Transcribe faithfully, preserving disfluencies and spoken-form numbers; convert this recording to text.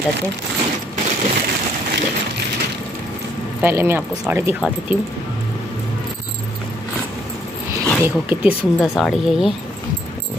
से। पहले मैं आपको साड़ी दिखा देती हूँ। देखो कितनी सुंदर साड़ी है ये।